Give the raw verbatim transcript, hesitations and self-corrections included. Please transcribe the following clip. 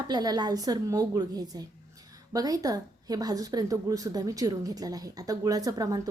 आपल्याला लालसर मऊ गुळ घ्यायचा आहे. बघा इथं हे भाजूसपर्यंत गुळसुद्धा मी चिरून घेतलेला आहे. आता गुळाचं प्रमाण.